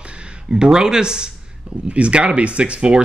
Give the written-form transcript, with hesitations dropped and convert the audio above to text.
Broadus, he's got to be 6'4",